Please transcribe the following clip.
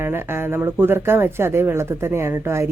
നമ്മൾ കുതിർക്കാൻ വെച്ച അതേ വെള്ളത്തിൽ തന്നെയാണ് കേട്ടോ അരി.